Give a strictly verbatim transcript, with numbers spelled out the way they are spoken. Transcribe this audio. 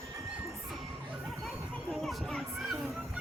Ayan siya, guys. Ayan.